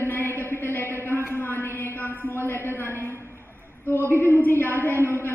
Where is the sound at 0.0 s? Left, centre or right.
Left.